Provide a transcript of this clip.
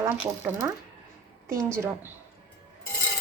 போட்டோம்னா தீஞ்சிரும்.